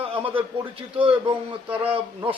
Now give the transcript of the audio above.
আমাদের পরিচিত এবং তারা নষ্ট।